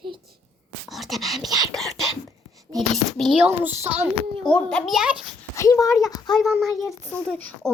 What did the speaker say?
Orada ben bir yer gördüm. Neresi biliyor musun? Orada bir yer. Hani var ya, hayvanlar yaratıldı.